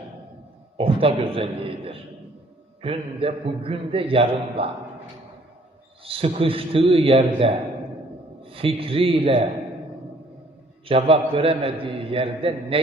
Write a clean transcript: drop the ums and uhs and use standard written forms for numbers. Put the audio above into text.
Ortak özelliğidir. Dün de, bugün de, yarın da. Sıkıştığı yerde, fikriyle cevap veremediği yerde ne